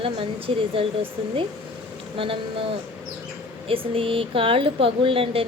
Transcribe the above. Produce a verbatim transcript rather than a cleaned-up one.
మంచి రిజల్ట్ వస్తుంది. మనము అసలు ఈ కాళ్ళు పగుళ్ళు అంటే.